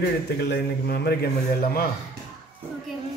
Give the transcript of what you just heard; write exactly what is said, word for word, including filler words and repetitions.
எழுத்துக்களில் இன்றைக்கி memory game விளையாடலாமா? ஓகே.